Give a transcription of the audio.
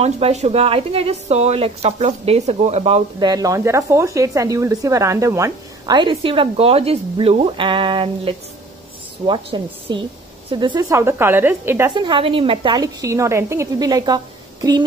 Launch by Sugar. I think I just saw like a couple of days ago about their launch. There are 4 shades and you will receive a random one. I received a gorgeous blue, and let's swatch and see. So this is how the color is. It doesn't have any metallic sheen or anything. It will be like a creamy.